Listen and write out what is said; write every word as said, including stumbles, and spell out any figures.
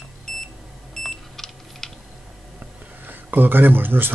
Colocaremos nuestra